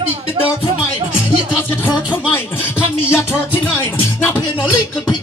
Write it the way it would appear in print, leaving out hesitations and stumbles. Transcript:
The dirt for mine, haters get hurt for mine. Come me at 39, now play no little.